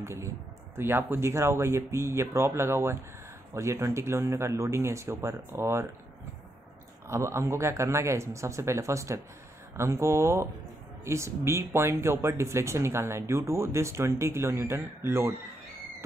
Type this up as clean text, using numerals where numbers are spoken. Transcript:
के लिए। तो ये आपको दिख रहा होगा, ये पी, ये प्रॉप लगा हुआ है और ये 20 किलो न्यूटन का लोडिंग है इसके ऊपर। और अब हमको क्या करना क्या है इसमें, सबसे पहले फर्स्ट स्टेप हमको इस बी पॉइंट के ऊपर डिफ्लेक्शन निकालना है due to this 20 kilo newton load.